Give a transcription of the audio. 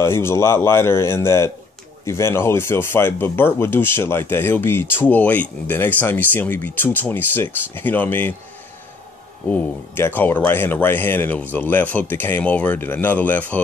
He was a lot lighter in that Evander Holyfield fight, but Bert would do shit like that. He'll be 208, and the next time you see him, he'll be 226. You know what I mean? Ooh, got caught with a right hand to right hand, and it was a left hook that came over, then another left hook.